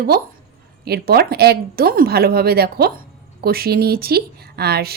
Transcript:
দেবো। এরপর একদম ভালোভাবে দেখো কষিয়ে নিয়েছি। আর